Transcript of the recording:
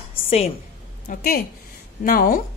same. Okay. Now